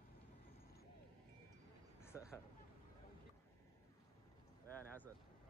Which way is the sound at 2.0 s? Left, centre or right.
Centre.